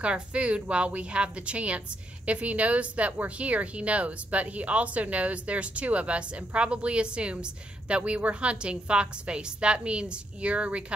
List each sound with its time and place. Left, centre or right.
0.0 s speech: right